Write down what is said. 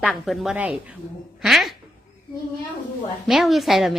ตั้งเพิ่นบ่ได้ ฮะ มีแมวอยู่อะ แมวอยู่ไสล่ะแม่?